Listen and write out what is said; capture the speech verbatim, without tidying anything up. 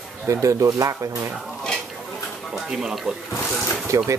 เดินเดินโดนลากไปทำไง ของพี่มรกต เขียวเพชร